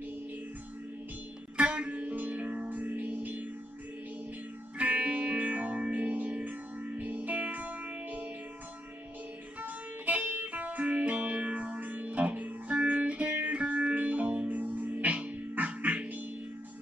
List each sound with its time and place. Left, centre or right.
1.6 s music: right
4.7 s music: right
9.6 s music: right
14.6 s music: right